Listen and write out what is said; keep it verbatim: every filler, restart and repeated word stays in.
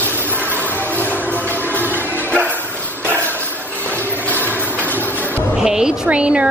Hey, trainer.